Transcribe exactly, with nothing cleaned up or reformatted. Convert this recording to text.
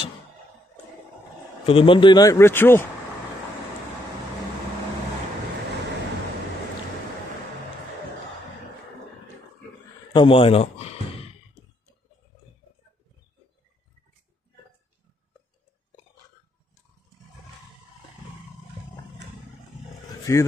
For the Monday night ritual. And why not? A few.